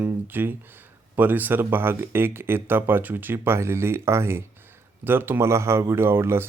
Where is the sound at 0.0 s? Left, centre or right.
Right.